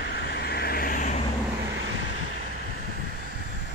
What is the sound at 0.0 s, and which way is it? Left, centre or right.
Vehicle, left.